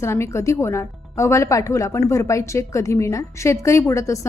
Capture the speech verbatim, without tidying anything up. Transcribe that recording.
पंचनामे कधी होणार? अहवाल पाठवला पण भरपाई चेक कधी मिळणार? शेतकरी बुडत असताना.